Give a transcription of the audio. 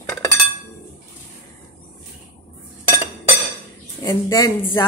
And then